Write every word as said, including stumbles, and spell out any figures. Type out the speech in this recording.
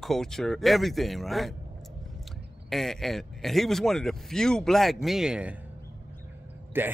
Culture, Yeah. everything, right? And, and and he was one of the few black men that